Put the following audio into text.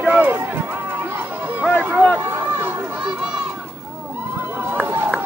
Go! Hey, Brooke!